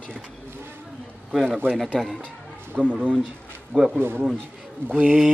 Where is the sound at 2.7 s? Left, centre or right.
Right.